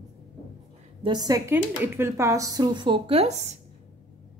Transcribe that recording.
The second, it will pass through focus.